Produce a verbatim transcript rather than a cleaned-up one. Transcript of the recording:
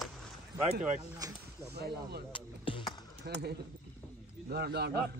બાકી બાકી.